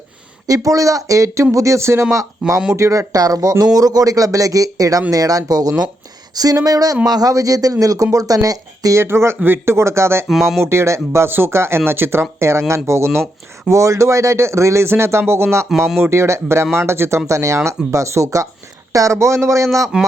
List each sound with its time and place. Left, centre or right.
0.4 s speech: right
2.4 s speech: centre
2.7 s speech: right
9.0 s speech: right
19.8 s speech: centre